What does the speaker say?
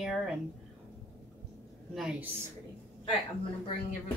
And nice. Pretty. All right, I'm going to bring everybody.